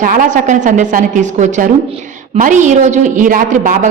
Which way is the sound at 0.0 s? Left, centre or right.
Right.